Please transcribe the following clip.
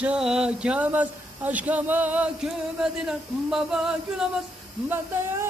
Çekemez. Aşka mahkum edilen baba gülemez. Ben de.